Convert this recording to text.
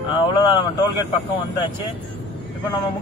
அவ்வளோதான், நம்ம டோல்கேட் பக்கம் வந்தாச்சு. இப்போ நம்ம